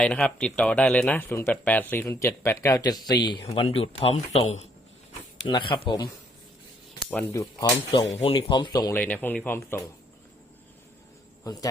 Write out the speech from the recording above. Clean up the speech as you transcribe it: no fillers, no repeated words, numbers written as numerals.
นะครับ ติดต่อได้เลยนะ 0884078974 วันหยุดพร้อมส่ง นะครับผม วันหยุดพร้อมส่งพรุ่งนี้พร้อมส่งเลยเนี่ยพรุ่งนี้พร้อมส่ง สนใจ